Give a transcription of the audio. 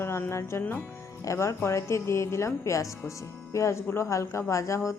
রান্নার জন্য। এবার কড়াইতে দিয়ে দিলাম পেঁয়াজ কুচি। পেঁয়াজগুলো হালকা ভাজা হতে।